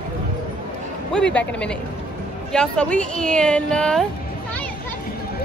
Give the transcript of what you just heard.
We'll be back in a minute. Y'all, so we in.